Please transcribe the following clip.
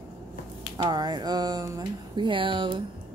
All right, we have